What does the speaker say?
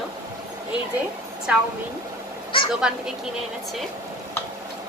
এই যে চাউমিন দোকান থেকে কিনে এনেছে।